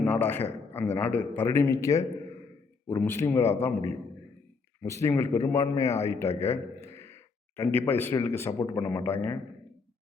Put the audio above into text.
நாடாக அந்த நாடு பரிணமிக்க ஒரு முஸ்லீம்களாக தான் முடியும். முஸ்லீம்கள் பெரும்பான்மையாக ஆகிட்டாக்க கண்டிப்பாக இஸ்ரேலுக்கு சப்போர்ட் பண்ண மாட்டாங்க.